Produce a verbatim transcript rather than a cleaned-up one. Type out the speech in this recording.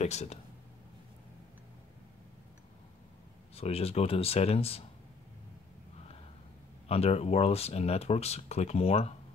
Fix it. So you just go to the settings, under wireless and networks, click more.